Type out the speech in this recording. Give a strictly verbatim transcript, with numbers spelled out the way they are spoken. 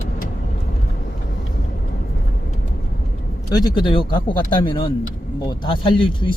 어저께도 이거 갖고 갔다면은 뭐 다 살릴 수 있.